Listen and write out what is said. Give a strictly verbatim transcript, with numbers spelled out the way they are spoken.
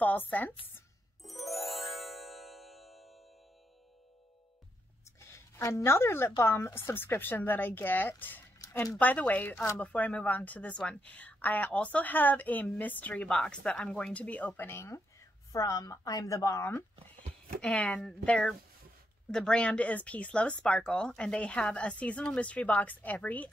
Fall scents. Another lip balm subscription that I get, and by the way, um, before I move on to this one, I also have a mystery box that I'm going to be opening from I'm the Balm, and they're, the brand is Peace Love Sparkle, and they have a seasonal mystery box every